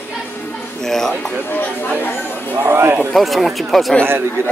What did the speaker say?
Yeah. You post on what you post on.